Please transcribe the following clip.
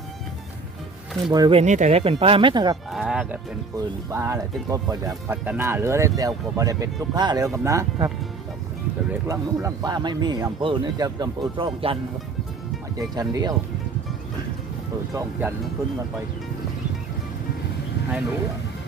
นี่บริเวณนี้แต่แรกเป็นป่าเม็ดนะครับ ป่าก็เป็นปืนป่าแหละซึ่งก็พอจะพัฒนาเหลือได้แต่ก็ไม่ได้เป็นทุกค่าแล้วกับนะ ครับ แต่เล็กลังนู้นลังป้าไม่มีอำเภอนี้จะอำเภอร่องจันทร์ครับไม่ใช่ชั้นเดียว อำเภอร่องจันทร์ขึ้นกันไป ให้หนู